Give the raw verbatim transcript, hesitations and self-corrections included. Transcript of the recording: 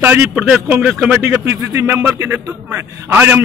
जी प्रदेश Congress committee के P C C member के नेतृत्व में आज हम।